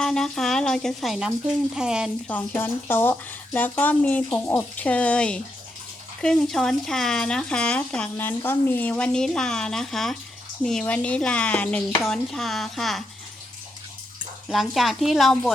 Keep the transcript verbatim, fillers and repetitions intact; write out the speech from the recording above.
นะคะ เราจะใส่น้ำผึ้งแทนสองช้อนโต๊ะ แล้วก็มีผงอบเชย ครึ่งช้อนชานะคะ จากนั้นก็มีวานิลานะคะ มีวานิลาหนึ่งช้อนชาค่ะ หลังจากที่เราบด